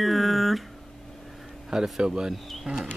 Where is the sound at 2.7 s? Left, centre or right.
Right.